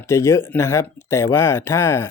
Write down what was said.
จะเยอะนะครับ แต่ว่าถ้า